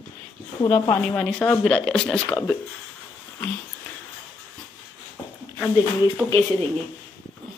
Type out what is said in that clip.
पूरा पानी वानी सब गिरा दिया उसने उसका। अब देखेंगे इसको कैसे देंगे।